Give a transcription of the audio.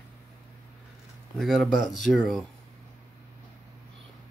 I got about 0.